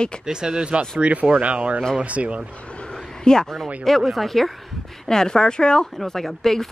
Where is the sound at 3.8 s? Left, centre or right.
Centre.